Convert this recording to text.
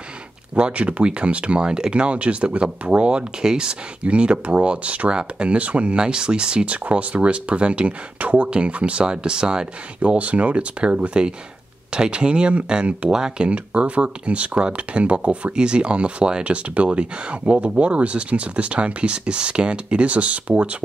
Roger Dubuis comes to mind, acknowledges that with a broad case, you need a broad strap, and this one nicely seats across the wrist, preventing torquing from side to side. You'll also note it's paired with a titanium and blackened Urwerk inscribed pin buckle for easy on-the-fly adjustability. While the water resistance of this timepiece is scant, it is a sports